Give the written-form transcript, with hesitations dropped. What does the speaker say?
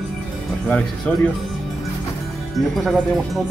Para llevar accesorios. Y después acá tenemos otro.